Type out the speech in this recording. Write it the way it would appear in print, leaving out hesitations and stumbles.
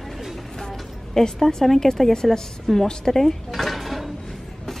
Esta, ¿saben que esta ya se las mostré?